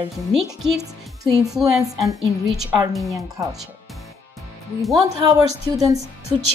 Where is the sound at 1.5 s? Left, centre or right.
Centre.